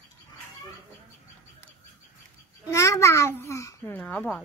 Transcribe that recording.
ना भाग। ना भाग।